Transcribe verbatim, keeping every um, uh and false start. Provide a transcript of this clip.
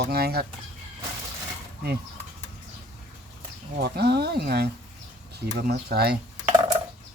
อกง่ายครับ นี่ ออกง่ายง่าย ขี่ปลาหมึกใส่